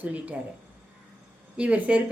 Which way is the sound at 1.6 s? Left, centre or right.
Centre.